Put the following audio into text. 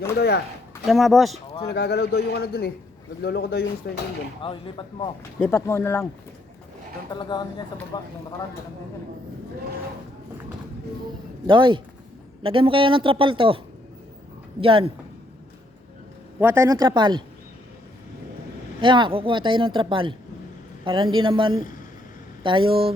Yan mo daw ya. Yan mga boss. Kasi nagagalaw daw yung ano dun eh. Nagloloko daw yung extension dun. Ah, ilipat mo. Lipat mo na lang. Doon talaga ano yan sa baba. Nung nakaraan, ganun din yan eh. Doy, lagyan mo kaya ng trapal to. Diyan. Kuha tayo ng trapal. Kaya nga, kukuha tayo ng trapal. Para hindi naman tayo.